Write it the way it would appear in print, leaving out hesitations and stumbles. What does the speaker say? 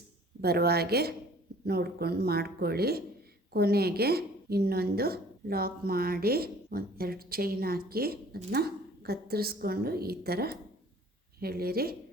ಬರುವ ಹಾಗೆ ನೋಡ್ಕೊಂಡು ಮಾಡ್ಕೊಳ್ಳಿ. ಕೊನೆಗೆ ಇನ್ನೊಂದು ಲಾಕ್ ಮಾಡಿ ಒಂದು ಎರಡು ಚೈನ್ ಹಾಕಿ ಅದನ್ನ ಕತ್ತರಿಸ್ಕೊಂಡು ಈ ಥರ ಎಳೀರಿ.